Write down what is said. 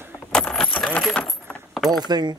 Yank it. The whole thing